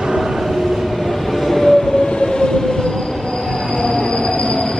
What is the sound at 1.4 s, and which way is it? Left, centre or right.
Train, centre.